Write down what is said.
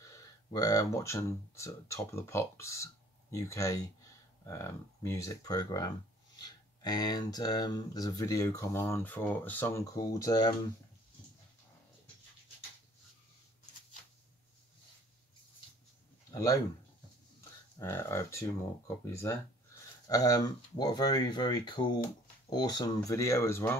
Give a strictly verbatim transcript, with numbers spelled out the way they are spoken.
Where I'm watching sort of Top of the Pops U K um, music program, and um, there's a video come on for a song called um, Alone. Uh, I have two more copies there. Um, what a very, very cool, awesome video as well.